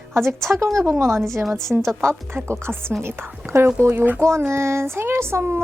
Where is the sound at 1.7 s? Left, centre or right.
Centre.